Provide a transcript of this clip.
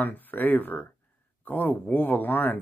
Favor. Go to Wolverine.